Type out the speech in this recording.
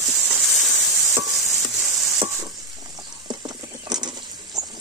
(no speech)